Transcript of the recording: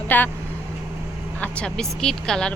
একটা আচ্ছা biscuit colour.